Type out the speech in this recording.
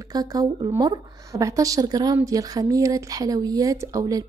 الكاكاو المر، 14 غرام ديال خميره الحلويات او.